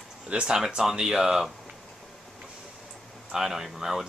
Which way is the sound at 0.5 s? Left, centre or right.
Centre.